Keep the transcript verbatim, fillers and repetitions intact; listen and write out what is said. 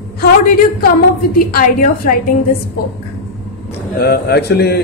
How did you come up with the idea of writing this book? Uh, actually,